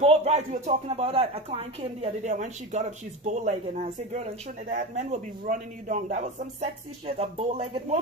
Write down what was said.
Right, we were talking about that. A client came the other day, and when she got up, she's bow-legged. And I said, girl, in Trinidad, men will be running you down. That was some sexy shit, a bow-legged woman.